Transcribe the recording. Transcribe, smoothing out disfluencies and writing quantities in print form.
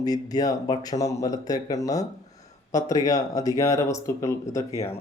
വിദ്യ, ഭക്ഷണം, വലത്തേക്കണ്ണ് പത്രിക, അധികാര വസ്തുക്കൾ ഇതൊക്കെയാണ്.